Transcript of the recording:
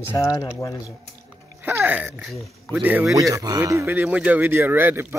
Saa na aboa no so. Hey! Wedeɛ mogya, wedeɛ red.